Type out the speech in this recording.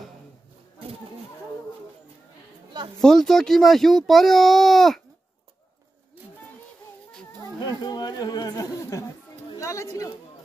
फुलचोकीमा हिउँ पर्यो।